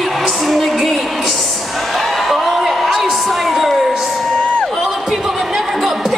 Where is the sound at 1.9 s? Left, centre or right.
Centre.